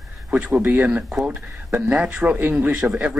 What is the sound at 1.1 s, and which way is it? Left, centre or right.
Speech, centre.